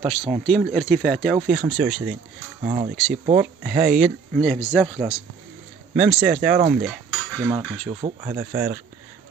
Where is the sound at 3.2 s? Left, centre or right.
Right.